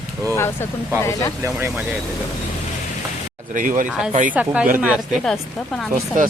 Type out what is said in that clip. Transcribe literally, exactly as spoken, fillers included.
हो. पाऊस पावसातून फिरायला. असल्यामुळे मजा येते जरा. आज रविवारी आज सकाळी खूप सकाळी गर्दी असते. मार्केट असतं, पण आम्ही स्वस्त.